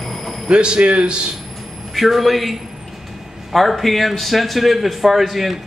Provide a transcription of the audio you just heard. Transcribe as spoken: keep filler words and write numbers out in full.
This is purely R P M sensitive as far as the